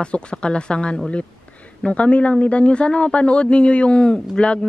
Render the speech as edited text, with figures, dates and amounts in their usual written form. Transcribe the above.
Pasok sa kalasangan ulit. Nung kami lang ni Daniel, sana mapanood ninyo yung vlog.